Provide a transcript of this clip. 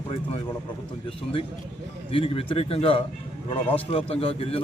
ప్రయత్నం ఇవాళ ప్రభుత్వం చేస్తుంది. దీనికి వ్యతిరేకంగా ఇవాళ రాష్ట్ర వ్యాప్తంగా గిరిజన